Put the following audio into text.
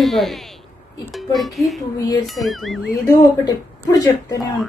ఇవ్వాలి. ఇప్పటికీ 2 years అవుతుంది, ఏదో ఒకటి ఎప్పుడు చెప్తూనే ఉంటా.